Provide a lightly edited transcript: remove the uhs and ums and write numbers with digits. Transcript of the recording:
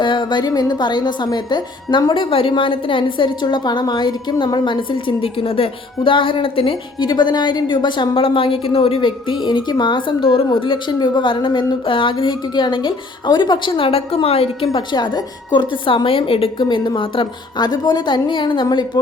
വരുമെന്ന് പറയുന്ന സമയത്ത് നമ്മുടെ വരുമാനത്തിനനുസരിച്ചുള്ള പണമായിരിക്കും നമ്മൾ മനസ്സിൽ ചിന്തിക്കുന്നത്. ഉദാഹരണത്തിന് 20,000 രൂപ ശമ്പളം വാങ്ങിക്കുന്ന ഒരു വ്യക്തി എനിക്ക് മാസം തോറും 1 ലക്ഷം രൂപ വരണമെന്ന് ആഗ്രഹിക്കുകയാണെങ്കിൽ ഒരു പക്ഷെ നടക്കുമായിരിക്കും, പക്ഷെ അത് കുറച്ച് സമയം എടുക്കുമെന്ന് മാത്രം. അതുപോലെ തന്നെയാണ് നമ്മളിപ്പോൾ.